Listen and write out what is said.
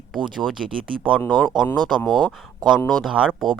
পুজো, যেটি ত্রিপর্ণর অন্যতম কর্ণধার।